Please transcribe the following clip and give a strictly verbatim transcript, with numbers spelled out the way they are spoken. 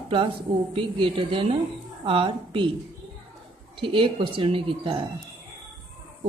Plus O P greater than R P. ٹھیک، ایہہ question نے کیتا ہے۔